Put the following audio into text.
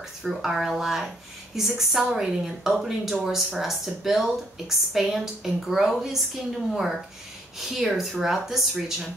Through RLI. He's accelerating and opening doors for us to build, expand, and grow His kingdom work here throughout this region.